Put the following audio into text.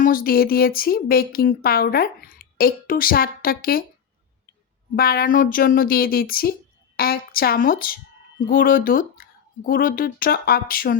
দিয়ে দিয়েছি baking powder. একটু স্বাদটাকে বাড়ানোর জন্য দিয়ে দিচ্ছি 1 চামচ গুঁড়ো দুধ। গুঁড়ো দুধটা অপশন।